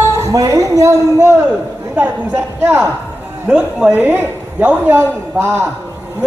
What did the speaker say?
Mỹ Nhân Ngư. Chúng ta cùng xem nhá. Nước Mỹ, dấu nhân và.